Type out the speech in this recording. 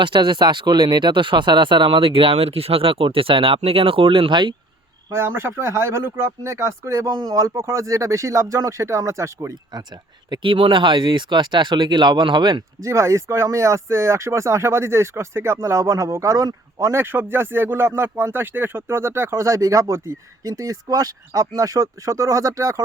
স্কোয়াশটা যে চাষ করলেন, এটা তো সচরাচর আমাদের গ্রামের কৃষকরা করতে চায় না, আপনি কেন করলেন ভাই? ভাই, আমরা সবসময় high value crop নিয়ে কাজ করি এবং অল্প খরচে যেটা বেশি লাভজনক সেটা আমরা চাষ করি। আচ্ছা, তো কি মনে হয় যে স্কোয়াশটা আসলে কি লাভবান হবেন? জি ভাই, স্কোয়াশ আমি আজকে 100% আশাবাদী যে স্কোয়াশ থেকে আপনার লাভবান হবো, কারণ অনেক সবজি আছে এগুলো আপনার 50 থেকে 70 হাজার টাকা খরচ হয় বিঘা প্রতি, কিন্তু স্কোয়াশ আপনার 17,000 টাকা খরচ।